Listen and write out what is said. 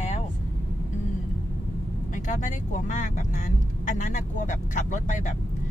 ว มันก็ไม่ได้กลัวมากแบบนั้น อันนั้นนะกลัวแบบขับรถไปแบบ